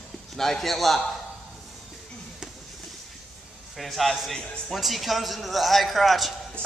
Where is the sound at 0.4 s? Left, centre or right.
Centre.